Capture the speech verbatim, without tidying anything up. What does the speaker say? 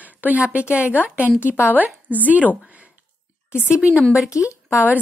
तो यहाँ पे क्या आएगा, टेन की पावर जीरो। किसी भी नंबर की पावर।